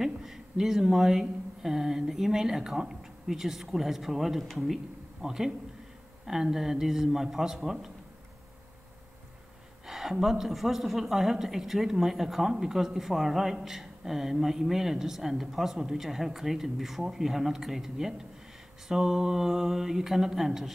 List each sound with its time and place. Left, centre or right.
0.0 s a woman's voice: centre
9.8 s a woman's voice: centre